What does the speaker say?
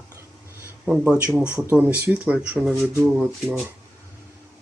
От бачимо фотони світла, якщо наведу от на.